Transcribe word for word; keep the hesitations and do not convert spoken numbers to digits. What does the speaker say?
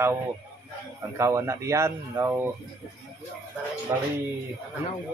Engkau anak Dian, engkau Bali.